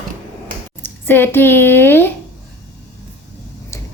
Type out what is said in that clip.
เศรษฐี